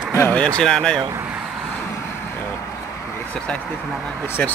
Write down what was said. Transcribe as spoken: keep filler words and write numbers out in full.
Oh, ayan si nanay, oh. Oh. Exercise din si nanay. Exercise.